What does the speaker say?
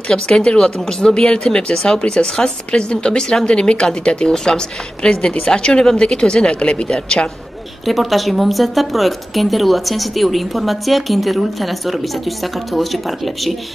საკითხებს გენდერულად მგრძნობიარე თემებზე საუბრისას ხაზს პრეზიდენტობის რამდენიმე კანდიდატი უსვამს. პრეზიდენტის არჩევნებამდე კი თვეზე ნაკლები დარჩა. რეპორტაჟი მომზადდა პროექტ გენდერულად სენსიტიური ინფორმაცია გენდერული თანასწორობისათვის საქართველოში ფარგლებში.